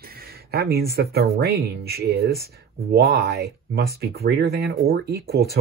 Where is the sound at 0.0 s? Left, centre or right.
Right.